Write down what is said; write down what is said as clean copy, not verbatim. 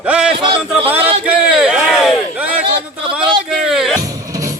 జై స్వతంత్ర భారత్ కే, జై స్వతంత్ర భారత్ కే.